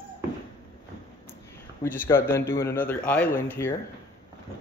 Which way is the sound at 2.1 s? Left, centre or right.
Centre.